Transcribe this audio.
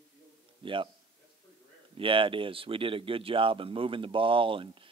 Yep. Yeah, it is. We did a good job of moving the ball and